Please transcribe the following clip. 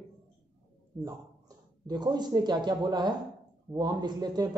Now देखो इसने क्या क्या बोला है वो हम लिख लेते हैं।